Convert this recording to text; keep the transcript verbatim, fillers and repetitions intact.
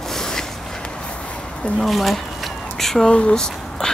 You know, my trousers.